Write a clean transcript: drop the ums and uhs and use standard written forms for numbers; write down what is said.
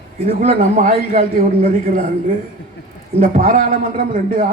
இதுக்குள்ளே நம்ம ஆயுள் காலத்தை ஒரு நிறைக்கிறார் என்று இந்த பாராளுமன்றம் 2.